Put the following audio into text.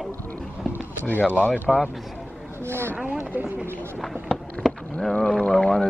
You got lollipops? Yeah, I want this one. No, I wanted.